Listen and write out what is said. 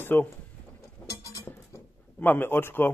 Mamy oczko.